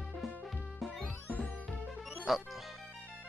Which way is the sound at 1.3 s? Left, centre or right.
Left.